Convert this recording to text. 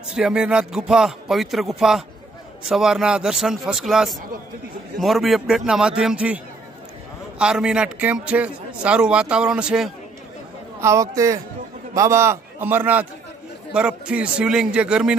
શ્રી અમીરનાથ ગુફા, પવિત્ર ગુફા, સવારના દર્શન ફર્સ્ટ ક્લાસ. મોરબી અપડેટના માધ્યમથી આર્મીના કેમ્પ છે, સારું વાતાવરણ છે. આ વખતે બાબા અમરનાથ બરફથી શિવલિંગ જે ગરમીના